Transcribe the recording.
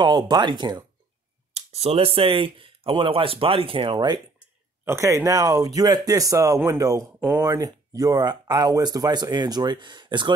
Called Bodycam. So let's say I want to watch Bodycam, right? Okay, now you're at this window on your iOS device or Android. It's going